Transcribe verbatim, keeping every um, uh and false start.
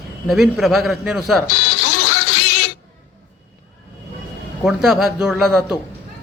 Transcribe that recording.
नवीन प्रभाग रचनेनुसार कोणता भाग जोडला जातो?